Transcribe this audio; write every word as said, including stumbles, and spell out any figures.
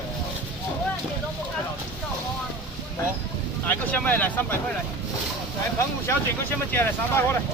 无，来个啥物来三百块来，来澎湖小卷，阁啥物食来三百块来。